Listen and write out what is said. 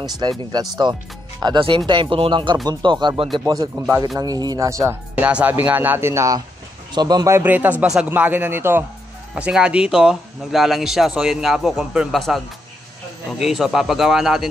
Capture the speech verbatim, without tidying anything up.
Sliding clutch to. At the same time, puno ng carbon to, carbon deposit kung bakit nangihina siya. Sinasabi nga natin na sobrang vibrate, tas basag makina nito. Kasi nga dito, naglalangis siya. So yan nga po, confirm basag. Okay, so papagawa natin.